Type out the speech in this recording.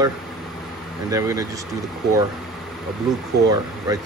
And then we're gonna just do the core, a blue core right.